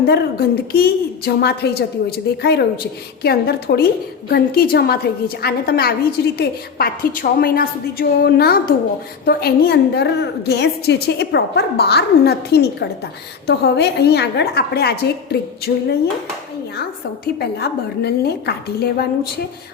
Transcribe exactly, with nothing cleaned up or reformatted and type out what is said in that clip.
અંદર ગંદકી જમા થઈ જતી હોય છે. દેખાઈ રહ્યું છે કે અંદર થોડી ગંદકી જમા થઈ ગઈ છે. આને તમે આવી જ રીતે પાંચથી છ મહિના સુધી જો ન ધોવો તો એની અંદર ગેસ જે છે એ પ્રોપર બહાર નથી નીકળતા. તો હવે અહીં આગળ આપણે આજે એક ટ્રીક જોઈ લઈએ. અહીંયા સૌથી પહેલાં બર્નરને કાઢી લેવાનું છે.